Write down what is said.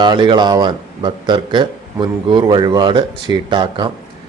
പങ്കാളികളാവാൻ ഭക്തർക്ക് മുൻകൂർ വഴിപാട് ഷീട്ടാക്കാം.